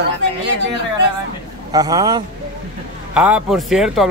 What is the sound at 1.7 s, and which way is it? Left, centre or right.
A man's voice, centre.